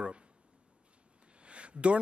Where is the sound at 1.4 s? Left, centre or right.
Right.